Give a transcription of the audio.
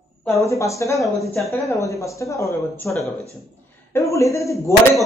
কারো কাছে 5 টাকা, কারো কাছে 4 টাকা, কারো কাছে 5 টাকা, আবার কারো কাছে 6 টাকা রয়েছে। এবার বলি এদের কাছে গড়ে কত।